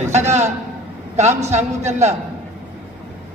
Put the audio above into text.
एखादा काम सांगू त्यांना.